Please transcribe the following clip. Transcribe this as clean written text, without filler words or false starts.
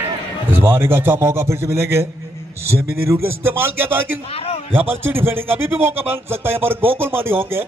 इस बार एक अच्छा मौका फिर से मिलेंगे। जेमिनी रूट का इस्तेमाल किया था, लेकिन यहाँ पर अच्छी डिफेंडिंग, अभी भी मौका बन सकता है। यहाँ पर गोकुल माटी होंगे।